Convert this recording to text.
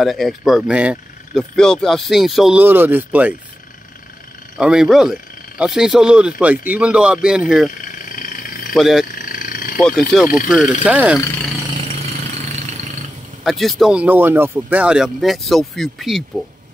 An expert, man. The filth, I've seen so little of this place. I mean, really, I've seen so little of this place. Even though I've been here for a considerable period of time, I just don't know enough about it. I've met so few people.